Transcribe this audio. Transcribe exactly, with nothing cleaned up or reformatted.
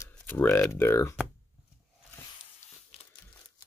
red there.